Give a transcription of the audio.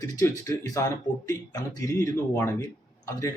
തിരിച്ചു വെച്ചിട്ട് ഈ സാധനം പൊട്ടി അങ്ങ് തിരിഞ്ഞിരുന്ന് പോവുകയാണെങ്കിൽ അതിനെ.